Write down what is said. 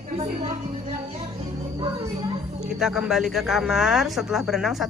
Kita kembali ke kamar setelah berenang.